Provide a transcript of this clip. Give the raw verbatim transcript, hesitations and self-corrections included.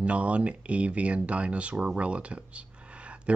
Non-avian dinosaur relatives. There